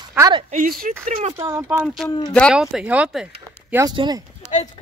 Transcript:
Аре, искаш ли тримата на пантан? Да, елате, елате. Я, Стояне. Ето.